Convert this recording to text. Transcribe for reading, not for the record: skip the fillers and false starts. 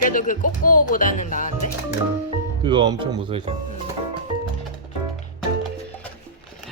그래도 그 꼬꼬보다는 나은데? 응. 그거 엄청 무서워했잖아.